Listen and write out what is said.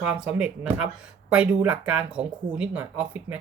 ความสำเร็จนะครับ ไปดูหลักการของครูนิดหน่อย Office Max.